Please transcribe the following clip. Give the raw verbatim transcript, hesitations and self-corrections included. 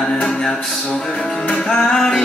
나는 약속을 기다리.